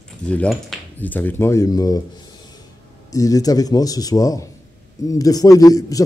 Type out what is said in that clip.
Il est là, il est avec moi, il est avec moi ce soir. Des fois, il est.